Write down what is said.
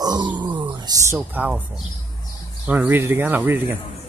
Oh, so powerful. You want to read it again? I'll read it again.